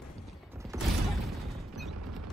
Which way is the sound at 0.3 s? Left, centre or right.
Centre.